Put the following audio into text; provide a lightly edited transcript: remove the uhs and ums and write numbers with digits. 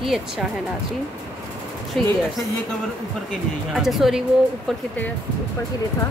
ही अच्छा है नाज़रीन। 3 इयर्स। अच्छा, ये कवर ऊपर के लिए। अच्छा सॉरी, वो ऊपर की तरफ, ऊपर के लिए था।